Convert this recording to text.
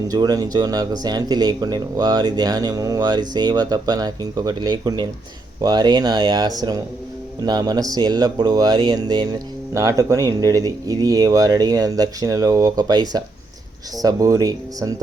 చూడనిచో నాకు శాంతి లేకుండెను. వారి ధ్యానము, వారి సేవ తప్ప నాకింకొకటి లేకుండెను. వారే నా యాశ్రము. నా మనస్సు ఎల్లప్పుడూ వారియందే నాటుకొని యుండెడిది. ఇదియే వారడిగిన దక్షిణలో ఒక పైసా. సబూరి.